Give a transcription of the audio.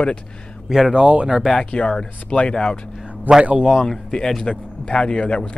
Put it. We had it all in our backyard, splayed out, right along the edge of the patio that was